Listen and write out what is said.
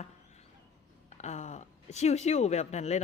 ชิลๆแบบนั้นเลย